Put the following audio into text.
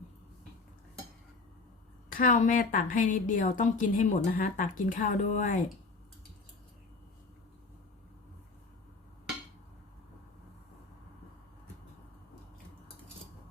ข้าวแม่ตักให้นิดเดียวต้องกินให้หมดนะคะ ตักกินข้าวด้วย